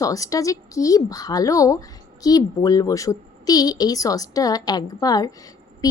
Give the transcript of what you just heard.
সসটা যে কি ভালো কি বলবো, সত্যি এই সসটা একবার।